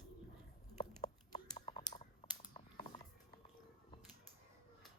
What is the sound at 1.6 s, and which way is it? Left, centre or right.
Typing, centre.